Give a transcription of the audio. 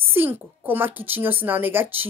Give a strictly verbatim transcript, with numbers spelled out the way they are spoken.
cinco. Como aqui tinha o sinal negativo,